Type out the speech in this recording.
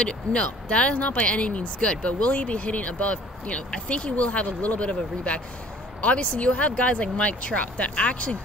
No, that is not by any means good, but will he be hitting above? You know, I think he will have a little bit of a rebound. Obviously, you have guys like Mike Trout that actually